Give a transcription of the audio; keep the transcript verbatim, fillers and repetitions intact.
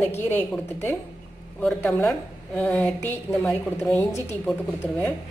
அந்த கீரையை கொடுத்துட்டு ஒரு டம்ளர் டீ இந்த மாதிரி கொடுத்துருவேன். இஞ்சி டீ போட்டு கொடுத்துருவேன்.